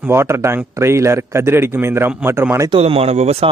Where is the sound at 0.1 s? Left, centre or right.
Right.